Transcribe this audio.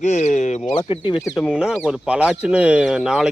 முளைக்கட்டி வச்சுட்டோம்னா கொஞ்சம் பலாச்சுன்னு நாளைக்கு.